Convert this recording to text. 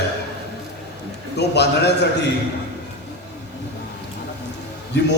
तो बांधण्यासाठी जी.